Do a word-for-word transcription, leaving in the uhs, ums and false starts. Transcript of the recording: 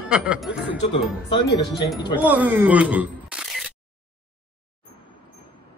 ちょっとさんにんの写真一枚。あ、うん。